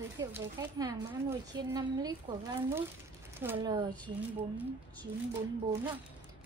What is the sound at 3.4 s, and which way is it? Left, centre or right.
Speech, centre.